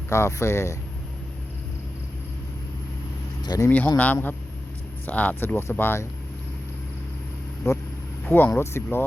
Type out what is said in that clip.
กาแฟ แถวนี้มีห้องน้ำครับ สะอาดสะดวกสบาย รถพ่วงรถ10 ล้อ